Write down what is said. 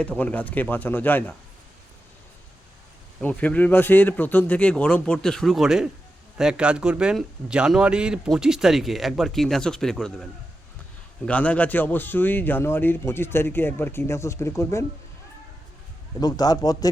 তখন গাছকে বাঁচানো যায় না। এবং ফেব্রুয়ারি মাসের প্রথম থেকে গরম পড়তে শুরু করে, তাই এক কাজ করবেন, জানুয়ারির 25 তারিখে একবার কীটনাশক স্প্রে করে দেবেন। গাঁদা গাছে অবশ্যই জানুয়ারির 25 তারিখে একবার কীটনাশক স্প্রে করবেন এবং তারপর থেকে।